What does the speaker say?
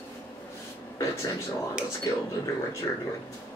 It takes a lot of skill to do what you're doing.